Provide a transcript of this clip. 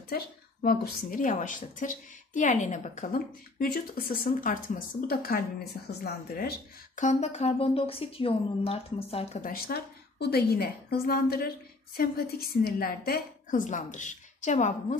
Vagus siniri yavaşlatır. Diğerlerine bakalım. Vücut ısısının artması, bu da kalbimizi hızlandırır. Kanda karbondioksit yoğunluğunun artması arkadaşlar, bu da yine hızlandırır. Sempatik sinirler de hızlandırır. Cevabımız